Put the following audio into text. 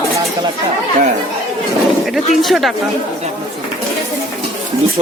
হ্যাঁ। এটা 300 টাকা। 200।